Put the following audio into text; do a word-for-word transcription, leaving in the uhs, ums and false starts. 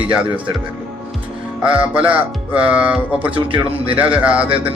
ഈ ജാതി വ്യവസ്ഥയുടെ പേരിൽ. ആ, പല ഓപ്പർച്യൂണിറ്റികളും നിരാ അദ്ദേഹത്തിന്.